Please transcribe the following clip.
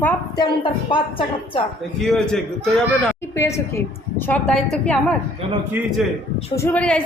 বাপ তেমন তার বাচ্চা কাচ্চা। কি হয়েছে, ঘুরতে যাবে না? কি পেয়েছো কি? সব দায়িত্ব কি আমার? কেন, কি হয়েছে? শ্বশুর বাড়ি।